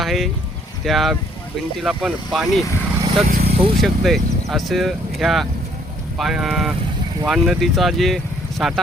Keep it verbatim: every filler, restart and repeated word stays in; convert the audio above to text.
आहे त्या भिंतीला पण पाणी टच होऊ शकतंय असं ह्या पा वान नदीचा जे साठा.